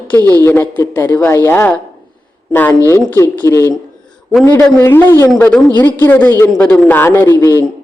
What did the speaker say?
எனக்கு தருவாயா? நான் ஏன் கேட்கிறேன்? உன்னிடம் இல்லை என்பதும் இருக்கிறது என்பதும் நான் அறிவேன்.